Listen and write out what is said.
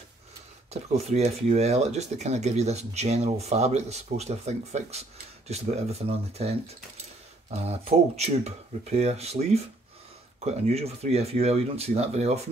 Typical 3FUL, just to kind of give you this general fabric that's supposed to, I think, fix just about everything on the tent. Pole tube repair sleeve, quite unusual for 3FUL, you don't see that very often.